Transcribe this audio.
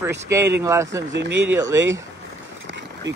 For skating lessons immediately.